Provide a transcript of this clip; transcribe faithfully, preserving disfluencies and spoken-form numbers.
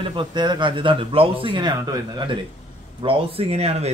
പ്രത്യേകത കാണിച്ചതാണ്. ബ്ലൗസ് ഇങ്ങനെയാണ് കേട്ടോ വരുന്നത്, കണ്ടില്ലേ? ബ്ലൗസ് ഇങ്ങനെയാണ്.